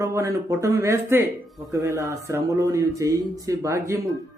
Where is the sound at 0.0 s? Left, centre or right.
Centre.